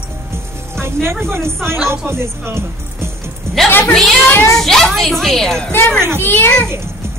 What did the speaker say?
I'm never going to sign off on this, comma. Never fear, Jessie's here! Never fear!